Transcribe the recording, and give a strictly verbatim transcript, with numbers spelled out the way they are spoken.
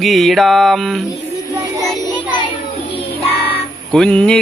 കഴുകിയിടാം. കുഞ്ഞി.